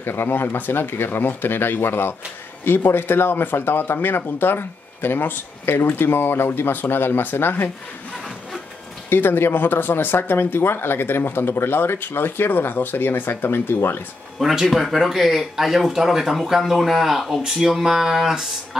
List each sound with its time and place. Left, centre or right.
0.0 s speech: left
9.1 s speech: left
14.4 s speech: centre